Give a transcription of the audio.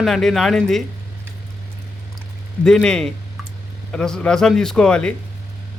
అండి నానింది. దీన్ని రసం తీసుకోవాలి.